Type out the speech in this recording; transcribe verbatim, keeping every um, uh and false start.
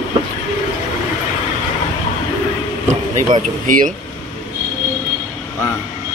នេះបាទចំហៀងបាទ។